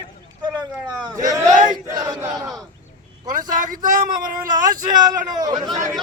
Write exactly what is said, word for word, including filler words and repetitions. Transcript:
తెలంగాణ. జై తెలంగాణ. కొనసాగిద్దాం అమరవీరుల ఆశయాలను.